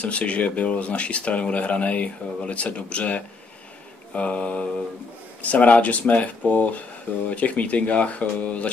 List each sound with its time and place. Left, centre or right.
0.0 s speech: left